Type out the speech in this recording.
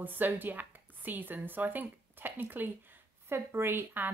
Zodiac season. So I think technically February and